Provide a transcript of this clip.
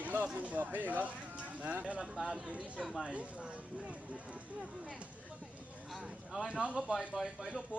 อีกรอบนึงบอกพี่เขานะแล้วลำปางปีนี้เชียงใหม่ เอาให้น้องเขาปล่อยลูกปู